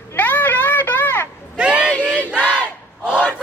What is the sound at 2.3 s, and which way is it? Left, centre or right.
Battle cry, right.